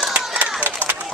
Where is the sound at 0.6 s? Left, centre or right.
Right.